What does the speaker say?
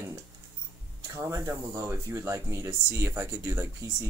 And comment down below if you would like me to see if I could do like PC